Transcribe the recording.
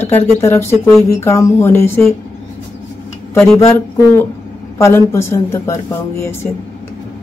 सरकार की तरफ से कोई भी काम होने से परिवार को पालन पोषण तो कर पाऊंगी ऐसे।